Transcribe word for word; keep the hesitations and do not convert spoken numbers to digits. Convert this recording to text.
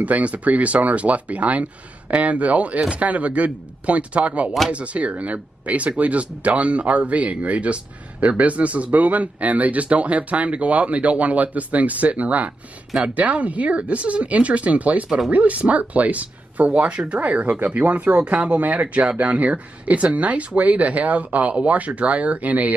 Things the previous owners left behind. And the, it's kind of a good point to talk about why is this here. And they're basically just done RVing. They just, their business is booming, and they just don't have time to go out, and they don't want to let this thing sit and rot. Now down here, this is an interesting place, but a really smart place for washer dryer hookup. You want to throw a Combomatic job down here. It's a nice way to have uh, a washer dryer in a